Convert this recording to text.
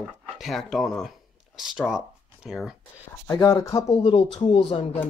Tacked on a strop here. I got a couple little tools I'm going